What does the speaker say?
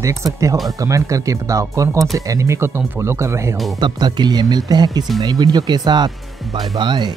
देख सकते हो और कमेंट करके बताओ कौन कौन से एनिमे को तुम फॉलो कर रहे हो। तब तक के लिए मिलते हैं किसी नई वीडियो के साथ। Bye bye.